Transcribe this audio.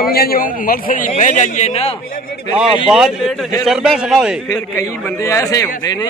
جو ملسری بہہ جائیے نا، ہاں، بعد ڈسٹربنس نہ ہوئے۔ فیر کئی بندے ایسے ہوندے نیں۔